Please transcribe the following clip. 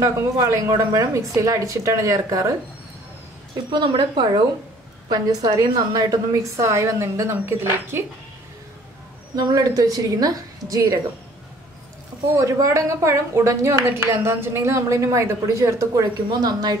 ഉണ്ടാക്കുമ്പോൾ പാളയംകോടൻ പഴം മിക്സിയിൽ അടിച്ചിട്ടാണ് ചേർക്കാറ്. ഇപ്പോൾ നമ്മുടെ പഴവും പഞ്ചസാരയും നന്നായിട്ടൊന്ന് മിക്സായി വന്നിട്ടുണ്ട്. നമുക്കിതിലേക്ക് നമ്മളെടുത്ത് വെച്ചിരിക്കുന്ന ജീരകം. അപ്പോൾ ഒരുപാടങ്ങ് പഴം ഉടഞ്ഞു വന്നിട്ടില്ല. എന്താണെന്ന് വെച്ചിട്ടുണ്ടെങ്കിൽ നമ്മളിനി മൈദപ്പൊടി ചേർത്ത് കുഴയ്ക്കുമ്പോൾ നന്നായിട്ട്